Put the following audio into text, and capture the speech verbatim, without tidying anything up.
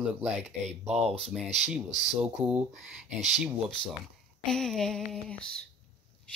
Looked like a boss, man. She was so cool, and she whooped some ass.